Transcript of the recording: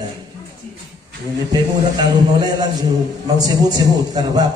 Ini pemuda kalo mau lelang ju mau sebut-sebut karena bapa.